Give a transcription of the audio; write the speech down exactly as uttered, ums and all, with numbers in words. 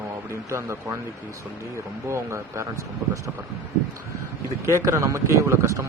அப்படின்ட்டு அந்த குழந்தைக்கு சொல்லி ரொம்ப அவங்க பேரண்ட்ஸ் ரொம்ப கஷ்டப்படுறாங்க. இது கேட்குற நமக்கே இவ்வளோ கஷ்டமாக.